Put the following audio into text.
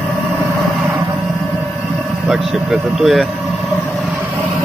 Tak się prezentuje.